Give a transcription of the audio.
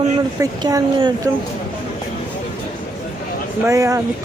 Onları pek gelmiyordum. Bayağı bir